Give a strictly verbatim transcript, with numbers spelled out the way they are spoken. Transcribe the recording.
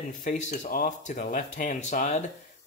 And face this off to the left-hand side.